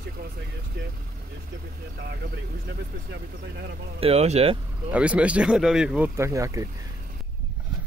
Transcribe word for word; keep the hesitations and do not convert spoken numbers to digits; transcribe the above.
Ještě kousek, ještě, ještě pěkně, tak dobrý, už nebezpečně, aby to tady nehrabalo. Jo, že? No. Aby jsme ještě hledali odtah nějaký.